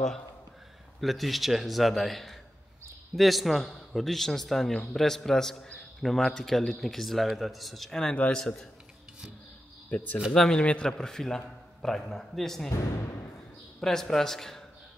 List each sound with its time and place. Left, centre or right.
1.0 s a man's voice: centre
8.1 s a man's voice: centre
9.8 s speech: left
10.5 s a man's voice: left
13.7 s a man's voice: centre